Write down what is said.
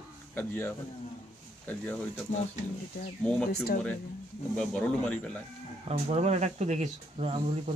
কাজিয়া হয়, কাজিয়া হৈ আপোনাৰ মৌ মাখিও মৰে, কোনোবা বৰলো মাৰি পেলায়। বৰলৰ এটাকটো দেখিছোঁ আমৰলি।